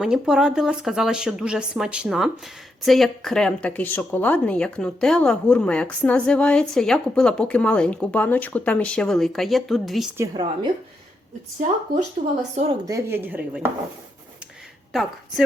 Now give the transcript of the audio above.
Мені порадила, сказала, що дуже смачна. Це як крем такий шоколадний, як нутелла, Гурмекс називається. Я купила поки маленьку баночку, там іще велика є, тут 200 грамів. Ця коштувала 49 гривень. Так, це